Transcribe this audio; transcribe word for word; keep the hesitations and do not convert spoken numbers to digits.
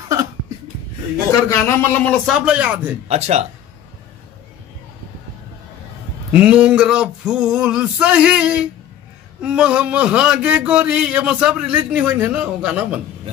ओकर गाना मतलब मतलब सब ला याद है। अच्छा। मोंगरा फूल सही मह महागे गोरी, ये सब रिलीज नहीं होइन है ना वो गाना मन।